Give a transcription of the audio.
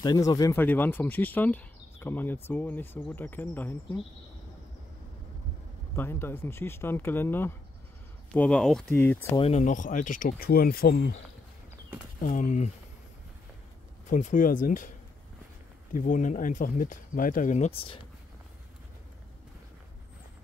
Da hinten ist auf jeden Fall die Wand vom Schießstand. Das kann man jetzt so nicht so gut erkennen, da hinten. Dahinter ist ein Schießstandgelände, wo aber auch die Zäune noch alte Strukturen von früher sind. Die wurden dann einfach mit weiter genutzt.